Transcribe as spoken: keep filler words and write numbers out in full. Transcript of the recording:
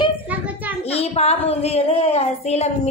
ఈ పాప ఉంది కదా శీలం.